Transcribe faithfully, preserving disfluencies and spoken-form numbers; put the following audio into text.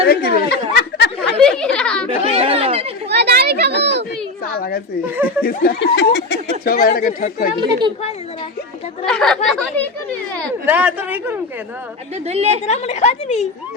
সবাই এটাকে ঠক খাই। না, তুমি করুন কেন? তোরা মনে খাওয়া দিবি।